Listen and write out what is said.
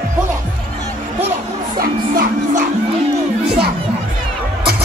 Pull up. Pull up. Stop, stop, stop. Stop.